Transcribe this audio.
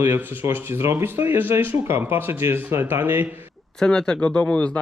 W przyszłości zrobić, to jeżdżę i szukam. Patrzę, gdzie jest najtaniej. Cenę tego domu już